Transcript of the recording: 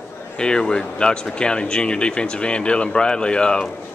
Here with Noxubee County Junior defensive end Dylan Bradley.